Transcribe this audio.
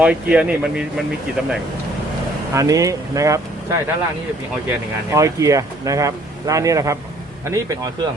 Oil เกียร์นี่มันมีกี่ตำแหน่ง อันนี้นะครับ ใช่ด้านล่างนี่จะมี oil เกียร์ในงานเนี่ย oil เกียร์นะครับร้านนี้แหละครับ อันนี้เป็น oil เครื่อง